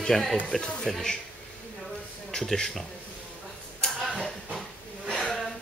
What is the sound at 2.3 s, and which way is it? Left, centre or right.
Speech, centre.